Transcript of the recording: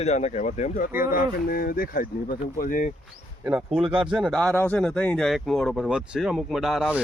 જ કે વધે એમ જો અત્યારે તો આપણને દેખાય જ નહીં. પછી ઉપર જે એના ફૂલ કાઢશે ને, ડાર આવશે ને, ત્યાં જાય એક મોડો પછી વધશે. અમુકમાં ડાર આવે.